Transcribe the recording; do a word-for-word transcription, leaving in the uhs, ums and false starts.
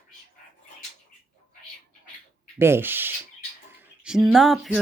beş. Şimdi ne yapıyorum?